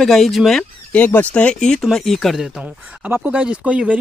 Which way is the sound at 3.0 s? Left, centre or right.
Right.